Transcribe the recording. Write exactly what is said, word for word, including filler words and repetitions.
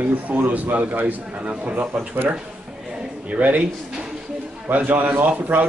Your photo as well, guys, and I'll put it up on Twitter. You ready? Well, John, I'm awful proud.